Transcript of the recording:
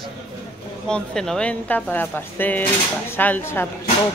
11,90 para pastel, para salsa, para sopa.